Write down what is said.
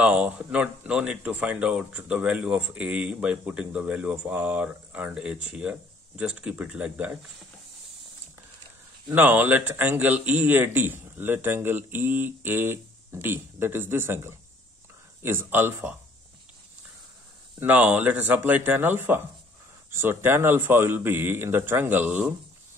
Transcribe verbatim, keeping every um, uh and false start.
Now, no, no need to find out the value of A E by putting the value of R and H here. Just keep it like that. Now, let angle E A D, let angle E A D, that is this angle, is alpha. Now, let us apply tan alpha. So, tan alpha will be in the triangle.